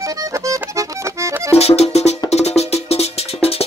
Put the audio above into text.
(no speech)